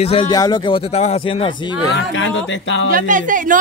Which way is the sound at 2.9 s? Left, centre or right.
Right.